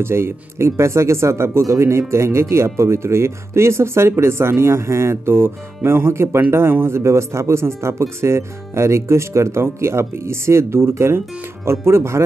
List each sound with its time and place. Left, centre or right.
0.0 s speech: right